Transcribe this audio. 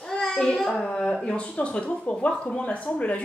Et ensuite on se retrouve pour voir comment on assemble la jupe.